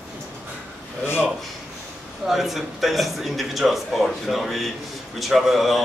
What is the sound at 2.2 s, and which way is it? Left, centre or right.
A man's voice, centre.